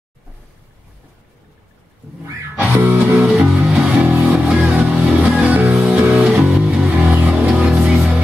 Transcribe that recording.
(no speech)